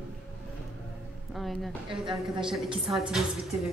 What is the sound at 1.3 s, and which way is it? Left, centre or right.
A woman's voice, centre.